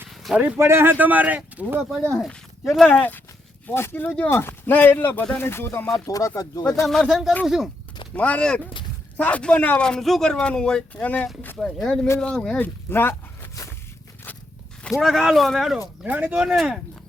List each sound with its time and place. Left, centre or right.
0.1 s a sound: centre
0.3 s speech: right
2.6 s speech: centre
3.7 s speech: left
4.0 s speech: centre
4.3 s speech: left
6.1 s speech: left
6.8 s speech: centre
8.1 s speech: centre
11.5 s speech: centre
12.5 s speech: left
14.3 s walk: left
14.8 s speech: centre
16.0 s speech: centre